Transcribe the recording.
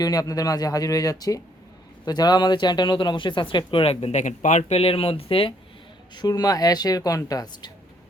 নিয়ে আপনাদের মাঝে হাজির হয়ে যাচ্ছি। তো যারা আমাদের চ্যানেলটা নতুন অবশ্যই সাবস্ক্রাইব করে রাখবেন। দেখেন পার্পেলের মধ্যে সুরমা অ্যাশের কন্ট্রাস্ট।